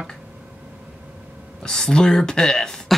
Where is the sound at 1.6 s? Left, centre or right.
Centre.